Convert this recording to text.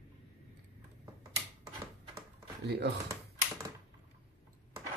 Li ах.